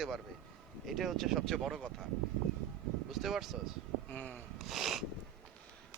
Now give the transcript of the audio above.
পারবে, এটা হচ্ছে সবচেয়ে বড় কথা, বুঝতে পারছস? হুম।